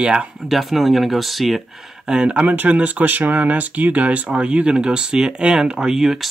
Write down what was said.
Yeah, I'm definitely going to go see it. And I'm going to turn this question around and ask you guys, are you going to go see it? And are you